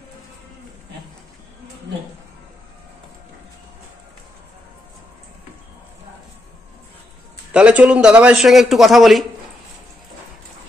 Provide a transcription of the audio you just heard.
তাহলে চলুন দাদাভাইয়ের সঙ্গে একটু কথা বলি।